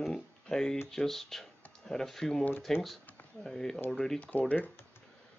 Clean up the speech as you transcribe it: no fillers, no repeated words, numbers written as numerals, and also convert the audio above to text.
I just had a few more things I already coded.